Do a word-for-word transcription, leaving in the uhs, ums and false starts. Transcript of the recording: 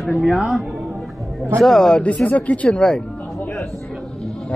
So uh, this is your kitchen, right? Yes.